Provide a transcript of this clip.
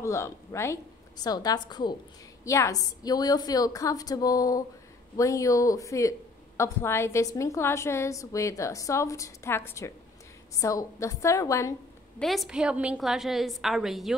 Right? So that's cool. Yes, you will feel comfortable when you apply these mink lashes with a soft texture. So the third one, this pair of mink lashes are reusable.